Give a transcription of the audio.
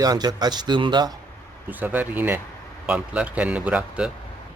Ancak açtığımda bu sefer yine bantlar kendini bıraktı.